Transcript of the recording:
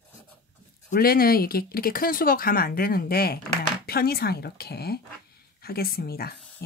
원래는 이렇게 큰 수거 가면 안 되는데 그냥 편의상 이렇게 하겠습니다.